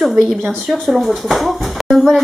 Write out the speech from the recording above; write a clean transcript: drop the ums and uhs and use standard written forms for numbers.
Surveillez bien sûr selon votre four. Donc voilà.